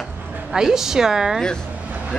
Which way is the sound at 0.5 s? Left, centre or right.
Centre.